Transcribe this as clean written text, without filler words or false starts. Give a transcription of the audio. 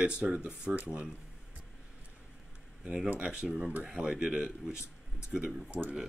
I had started the first one, and I don't actually remember how I did it, which it's good that we recorded it.